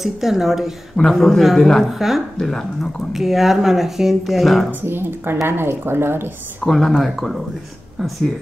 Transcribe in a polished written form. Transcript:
En la oreja. Una flor de lana, ¿no? Que arma la gente ahí. Claro. Sí, con lana de colores. Con lana de colores, así es.